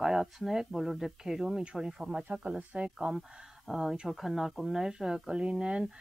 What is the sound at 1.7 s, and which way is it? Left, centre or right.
Speech, centre.